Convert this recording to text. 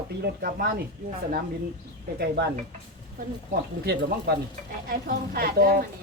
ตีรถกลับมานี่อยู่สนามบินใกล้ๆบ้านนี่ เพิ่น ฮอดกรุงเทพแล้วมั้งปันนี่ ไอ้ทองขาดเด้อมื้อนี้